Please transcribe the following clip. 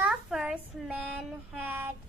The first man had.